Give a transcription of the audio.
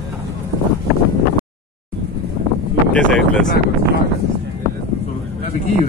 Kes see ütles? Läbi kiivri.